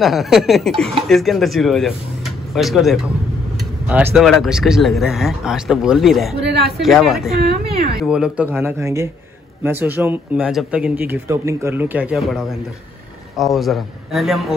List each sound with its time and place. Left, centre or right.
0.0 s speech: centre
7.3 s speech: right
8.0 s speech: centre